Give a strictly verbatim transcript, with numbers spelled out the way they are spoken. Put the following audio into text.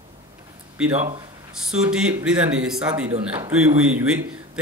ပြီးတော့ သုတိပရိသန္ဓေစသည်တို့၌တွေဝေ၍